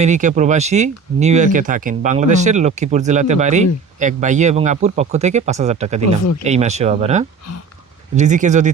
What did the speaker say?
America প্রবাসী, new ইয়র্কে থাকেন, বাংলাদেশের লক্ষ্মীপুর জেলাতে বাড়ি। এক ভাইয়া এবং আপুর পক্ষ থেকে 5,000 টাকা দিলাম এই মাসেও আবার। হ্যাঁ, রিজিকে যদি।